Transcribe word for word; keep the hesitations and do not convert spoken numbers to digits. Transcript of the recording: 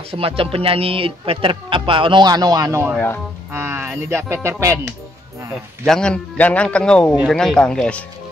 Semacam penyanyi Peter apa Noah Noah Noah. Oh, ya. Nah, ini dia Peter Pan. Nah. Eh, jangan jangan ngangkang kau, jangan Ya, oke. ngangkang, guys.